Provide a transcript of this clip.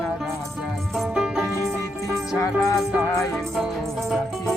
ছাড়া যায়, পিরিতি ছাড়া যায় গো। জাতি।